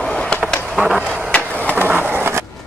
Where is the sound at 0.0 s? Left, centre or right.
Centre.